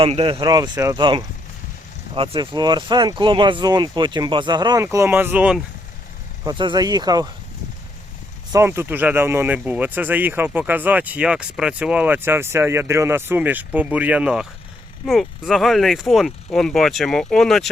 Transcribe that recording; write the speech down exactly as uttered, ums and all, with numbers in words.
Там, де грався, там ацифлуарфен кломазон, потім базагран кломазон. Оце заїхав. Сам тут уже давно не був. Оце заїхав показати, як спрацювала ця вся ядрена суміш по бур'янах. Ну, загальний фон, он бачимо, он.